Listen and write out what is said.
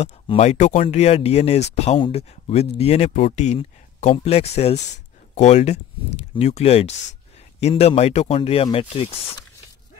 Mitochondria DNA is found with DNA protein complex cells called nucleoids in the mitochondria matrix.